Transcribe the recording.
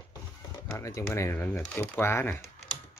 Đó, nói chung cái này là chốt khóa nè.